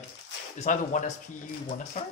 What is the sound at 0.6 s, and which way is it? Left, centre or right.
Speech, left.